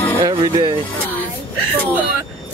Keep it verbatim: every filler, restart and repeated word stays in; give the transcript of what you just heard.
Every day. Five, four,